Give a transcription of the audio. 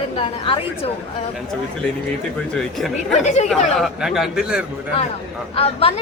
എന്താണ്, അറിയിച്ചോ? ഞാൻ ചോദിച്ചില്ല, ഇനി വീട്ടിൽ പോയി ചോദിക്കാൻ. വീട്ടിൽ പോയി ചോദിക്കത്തുള്ളൂ. ഞാൻ കണ്ടില്ലായിരുന്നു. ആണോ? വന്നിട്ട്.